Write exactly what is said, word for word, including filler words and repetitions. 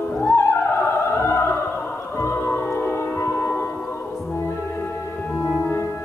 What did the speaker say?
(no speech)